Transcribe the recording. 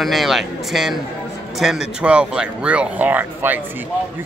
Name like 10 to 12 like real hard fights. You